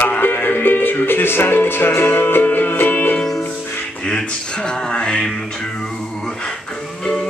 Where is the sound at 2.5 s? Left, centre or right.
Left.